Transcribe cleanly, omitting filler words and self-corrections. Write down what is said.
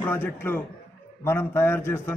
ప్రాజెక్టులు మనం తయారు చేస్తున్నాం.